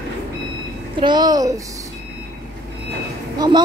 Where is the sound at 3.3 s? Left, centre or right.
Centre.